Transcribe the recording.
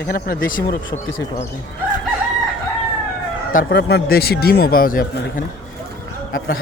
এখানে আপনার দেশি মোরগ সব কিছুই পাওয়া যায়। তারপরে আপনার দেশি ডিমও পাওয়া যায় আপনার এখানে। আপনার।